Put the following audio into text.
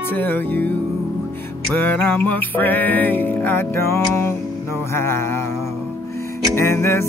Tell you, but I'm afraid I don't know how. And there's